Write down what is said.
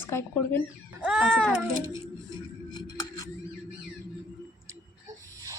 Subscribe করবেন, পাশে থাকবেন।